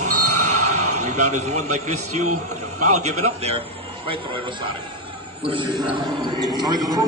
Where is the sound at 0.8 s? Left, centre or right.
Right.